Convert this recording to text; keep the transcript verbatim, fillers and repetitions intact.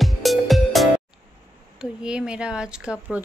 तो ये मेरा आज का प्रोजेक्ट।